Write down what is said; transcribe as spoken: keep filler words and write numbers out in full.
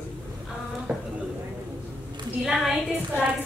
ढिला आएँ, त्यसको लागि।